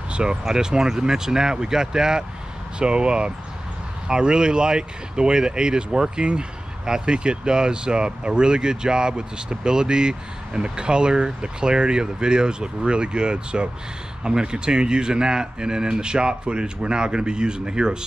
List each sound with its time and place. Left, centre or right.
0.1 s speech: right